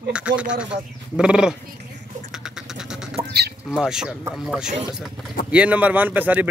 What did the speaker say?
खोल बारह बात। माशाल्लाह माशाल्लाह सर, ये नंबर 1 पे सारी।